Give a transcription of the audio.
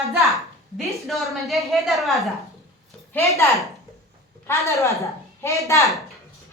This door म्हणजे हे दरवाजा, हे दार, हा दरवाजा, हे दार.